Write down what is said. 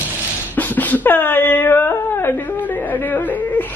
അയ്യോ, അടിപൊളി അടിപൊളി.